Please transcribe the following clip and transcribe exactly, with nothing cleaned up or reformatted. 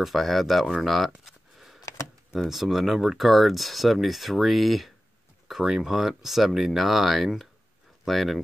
If I had that one or not. Then some of the numbered cards, seventy-three, Kareem Hunt, seventy-nine, Landon.